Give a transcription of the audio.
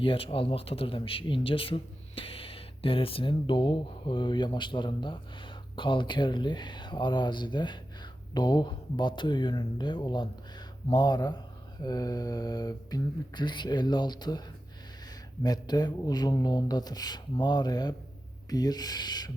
Yer almaktadır demiş. İncesu Deresi'nin doğu yamaçlarında kalkerli arazide doğu batı yönünde olan mağara 1356 metre uzunluğundadır. Mağaraya bir